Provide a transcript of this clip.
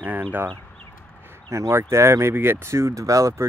And work there. Maybe get two developer